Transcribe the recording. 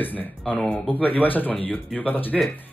ですね、僕が岩井社長に言う形で、